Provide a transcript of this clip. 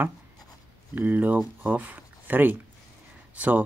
log of 3. So